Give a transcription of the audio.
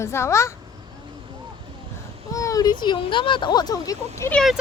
무서워? 와, 우리 집 용감하다. 저기 코끼리.